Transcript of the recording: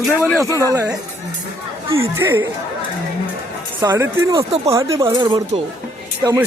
दुर्दैवाने असं झालं आहे की इथे 3:30 वाजता पहाटे बाजार भरतो, त्यामुळे.